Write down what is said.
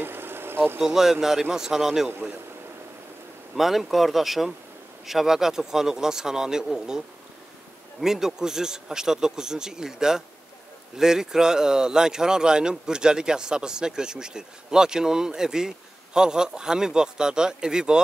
Abdullayev Nəriman Sənani oğluyam. Mənim qardaşım Şəfəqətov Xanoğlan Sənani oğlu 1989-cu ildə Lənkəran rayonunun Bürcəli qəsəbəsinə köçmüşdür. Lakin onun evi həmin vaxtlarda evi var.